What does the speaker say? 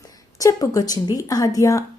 చెప్పుకొచ్చింది ఆద్య.